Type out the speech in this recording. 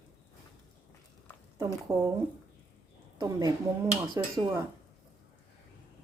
ต้มโค้ง ต้มแบบมั่วๆซั่วๆ